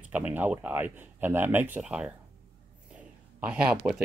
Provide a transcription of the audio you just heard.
It's coming out high, and that makes it higher. I have what